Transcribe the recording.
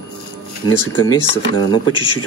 Несколько месяцев, наверное, но по чуть-чуть.